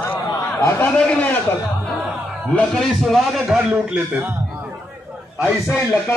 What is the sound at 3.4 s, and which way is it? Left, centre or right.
Speech, centre.